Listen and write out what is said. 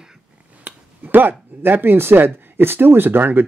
But that being said, it still is a darn good